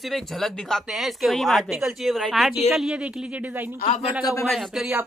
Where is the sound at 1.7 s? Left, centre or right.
Centre.